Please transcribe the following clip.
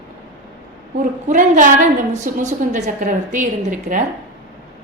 ஒரு குரங்காக இந்த முசுகுந்த சக்கரவர்த்தி இருந்திருக்கிறார்.